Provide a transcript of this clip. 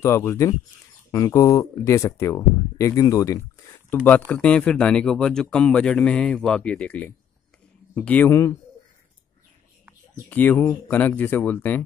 तो आप उस दिन उनको दे सकते हो, एक दिन दो दिन। तो बात करते हैं फिर दाने के ऊपर, जो कम बजट में है वो आप ये देख लें। गेहूँ कनक जिसे बोलते हैं।